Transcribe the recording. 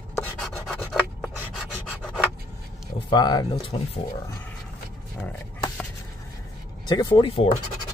No 5, no 24. All right. Ticket 44.